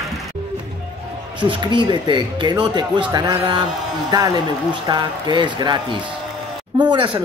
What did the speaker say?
Suscríbete, que no te cuesta nada, y dale me gusta, que es gratis. Muy buenas.